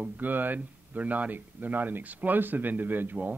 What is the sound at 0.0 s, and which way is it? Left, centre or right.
Speech, right.